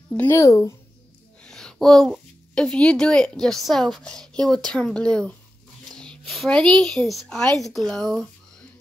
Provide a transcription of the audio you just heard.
Blue. Well, if you do it yourself, he will turn blue. Freddy, his eyes glow.